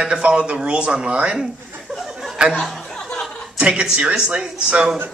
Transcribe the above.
To follow the rules online and take it seriously. So.